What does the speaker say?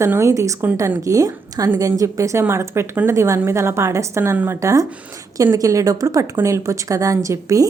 ఇది తీసుకుంటానికి. అందుకని చెప్పేసి మడత పెట్టకుండా దివాన్ మీద అలా పాడేస్తాను అనమాట. కిందకి వెళ్ళేటప్పుడు పట్టుకుని వెళ్ళిపోవచ్చు కదా అని చెప్పి.